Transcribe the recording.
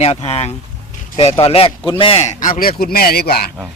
แนวทาง แต่ตอนแรกคุณแม่เอาเรียกคุณแม่ดีกว่า อ้าว